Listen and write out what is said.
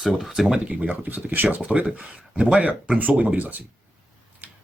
Це от цей момент, який би я хотів все-таки ще раз повторити. Не буває примусової мобілізації.